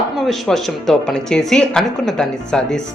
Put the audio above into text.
ఆత్మవిశ్వాసంతో పనిచేసి అనుకున్న దాన్ని సాధిస్తారు.